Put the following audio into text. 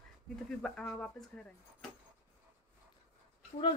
नहीं तो फिर वापस घर आएंगे। पूरा।